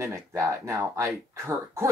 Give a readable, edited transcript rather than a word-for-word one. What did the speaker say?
Mimic that. Now, I